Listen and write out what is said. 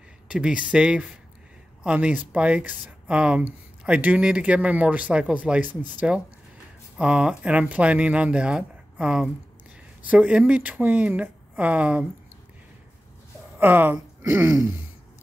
to be safe on these bikes. I do need to get my motorcycle's license still, and I'm planning on that. So in between